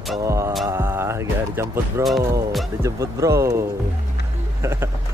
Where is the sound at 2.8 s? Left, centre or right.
Centre.